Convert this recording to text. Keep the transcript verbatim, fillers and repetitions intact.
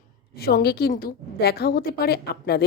সঙ্গে কিন্তু দেখা হতে পারে আপনাদের।